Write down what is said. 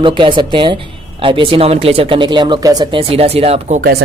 लोग कह सकते हैं IUPAC nomenclature करने के लिए हम लोग कह सकते हैं सीधा सीधा आपको कह सकते।